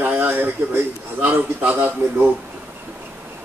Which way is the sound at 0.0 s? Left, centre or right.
Right.